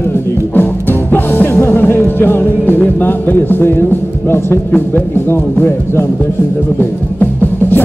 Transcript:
Than you. My name's Johnny, and it might be a sin, but I'll take your bet and go on direct, 'cause I'm the best there's ever been.